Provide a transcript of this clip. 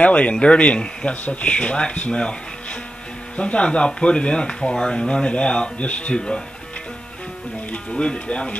And dirty and got such a shellac smell. Sometimes I'll put it in a car and run it out just to, you know, you dilute it down.